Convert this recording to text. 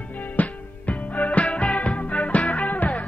(no speech)